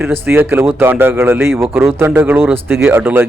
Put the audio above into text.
ರಸ್ತೆಯ ಕೆಲವು ತಾಂಡಗಳಲ್ಲಿ ಯುವಕರು ತಂಡಗಳು ರಸ್ತೆಗೆ ಅಡ್ಡಲಾಗಿ.